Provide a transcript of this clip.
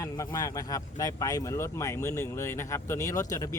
มากๆนะครับ ได้ไปเหมือนรถใหม่มือหนึ่งเลยนะครับ ตัวนี้รถจดทะเบียน